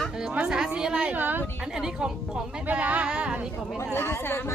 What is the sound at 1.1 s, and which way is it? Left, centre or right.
Speech, right.